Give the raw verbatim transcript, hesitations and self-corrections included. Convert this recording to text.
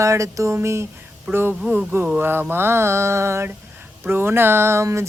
তুমি প্রভু গো আমার, প্রণাম।